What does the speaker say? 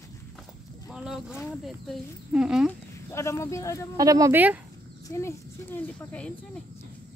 Mau logong deh tuh. Ada mobil, ada mobil. Ada mobil? Sini, sini dipakein sini.